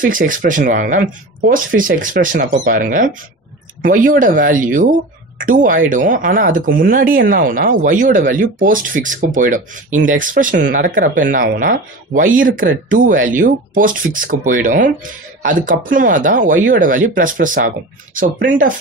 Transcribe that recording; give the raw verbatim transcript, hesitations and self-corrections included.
Fix expression வாங்கினா post fix expression அப்போ பாருங்கள், ஒய்யோட வேல்யூ டூ ஆகிடும். ஆனால் அதுக்கு முன்னாடி என்ன ஆகும்னா ஒய்யோட வேல்யூ போஸ்ட் ஃபிக்ஸ்க்கு போயிடும். இந்த எக்ஸ்பிரஷன் நடக்கிறப்ப என்ன ஆகும்னா ஒய் இருக்கிற two value post ஃபிக்ஸ்க்கு போயிடும். அதுக்கப்புறமா தான் ஒய்யோட value plus plus ஆகும். So print of.